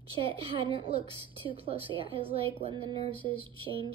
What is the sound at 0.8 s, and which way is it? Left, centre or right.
A woman's voice, right.